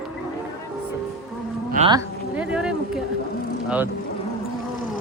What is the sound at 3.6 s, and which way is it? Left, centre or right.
Speech, centre.